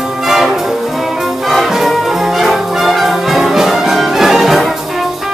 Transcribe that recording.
(no speech)